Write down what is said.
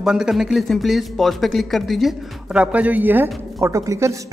बंद करने के लिए सिंपली इस पॉज पे क्लिक कर दीजिए और आपका जो ये है ऑटो क्लिकर।